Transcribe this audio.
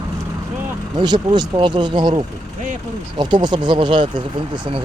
Що? Навіщо порушити правила дорожнього руху? Де я порушив? Автобусам заважаєте зупинитися на